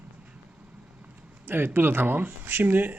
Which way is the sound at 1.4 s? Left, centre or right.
Right.